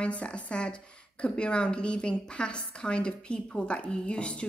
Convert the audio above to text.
Mindset, I said, could be around leaving past kind of people that you used to